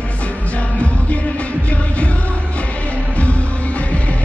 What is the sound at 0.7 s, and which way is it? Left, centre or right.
Music, left.